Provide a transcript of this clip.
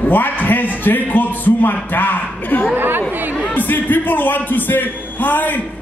What has Jacob Zuma done? You see, people want to say, hi,